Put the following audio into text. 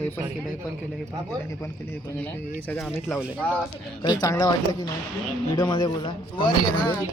हे पण केलं, हे पण केलं, हे पण केलं, हे पण केलं, हे पण केलं. हे सगळं आम्हीच लावलंय. काही चांगलं वाटलं की नाही व्हिडिओमध्ये बोला.